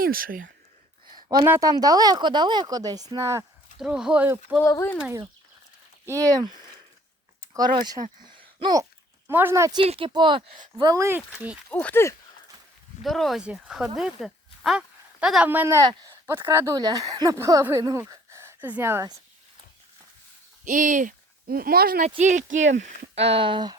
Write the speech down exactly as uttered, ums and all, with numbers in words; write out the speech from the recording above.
Іншої. Вона там далеко-далеко десь на другою половиною. І, коротше, ну, можна тільки по великій, ух ти, дорозі ходити. А? Та-да, в мене подкрадуля наполовину знялась. І можна тільки е,